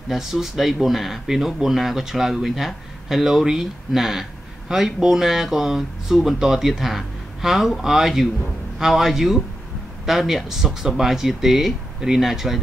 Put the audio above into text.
ដែលសួស្តីបូណាពេលនោះបូណាក៏ឆ្លើយវិញថា Hello Rina។ ហើយបូណាក៏សួរបន្តទៀតថា How are you? How are you? តើអ្នកសុខសប្បាយជាទេ? រីណាឆ្លើយ។